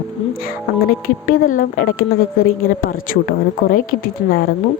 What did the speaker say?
അങ്ങനെ കിട്ടിയതെല്ലാം ഇടയ്ക്കുന്നൊക്കെ കയറി ഇങ്ങനെ പറിച്ചു കേട്ടോ. അങ്ങനെ കുറേ കിട്ടിയിട്ടുണ്ടായിരുന്നു.